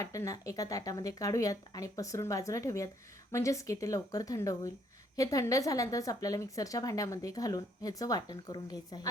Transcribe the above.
वाटण एका ताटामध्ये काढूयात आणि पसरून बाजूला ठेवूयात, म्हणजेच की ते लवकर थंड होईल. हे थंड झाल्यानंतरच आपल्याला मिक्सरच्या भांड्यामध्ये घालून ह्याचं वाटण करून घ्यायचं आहे.